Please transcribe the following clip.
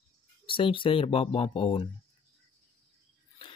ផ្សេងៗរបស់បងប្អូន។